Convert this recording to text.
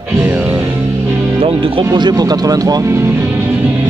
Mais Donc de gros projets pour 83.